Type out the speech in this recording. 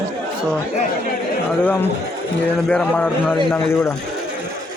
So అడుగుదాం, ఏదైనా బేరం మాట్లాడుతున్నారు, ఇందాం ఇది కూడా.